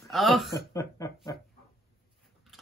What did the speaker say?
Ugh.